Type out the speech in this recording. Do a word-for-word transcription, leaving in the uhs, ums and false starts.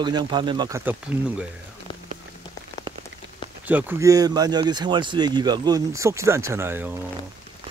그냥 밤에 막 갖다 붓는 거예요. 자, 그게 만약에 생활 쓰레기가 그건 썩지도 않잖아요.